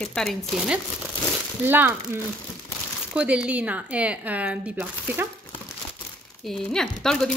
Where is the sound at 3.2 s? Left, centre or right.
Centre.